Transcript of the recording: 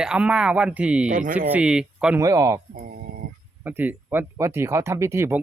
เอามาวันที่ ก่อนหวยออก 14ก่อนหวยออก อ๋อ วันที่เขาทำพิธีผม